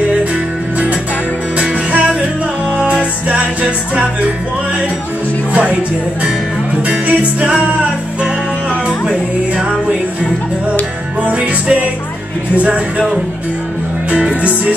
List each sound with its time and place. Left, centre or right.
1.9 s music: right
5.5 s music: right
6.9 s music: right
8.8 s speech: right
11.2 s music: right